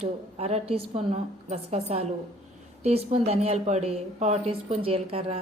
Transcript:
అర tea spoon గసగసాలు, tea spoon ధనియాల పొడి, పావు టీ స్పూన్ జీలకర్ర.